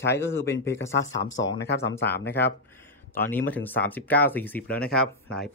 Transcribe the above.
ใช้ก็คือเป็นเพกาซัส32นะครับ33นะครับ ตอนนี้มาถึง 39 40 แล้วนะครับหลาย